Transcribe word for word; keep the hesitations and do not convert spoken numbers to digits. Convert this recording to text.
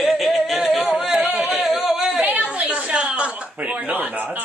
Hey, hey, hey, oh, hey, oh, hey, oh, hey. Family show. Or Wait, no, we're not.